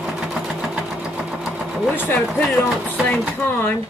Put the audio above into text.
I wish I'd have put it on at the same time.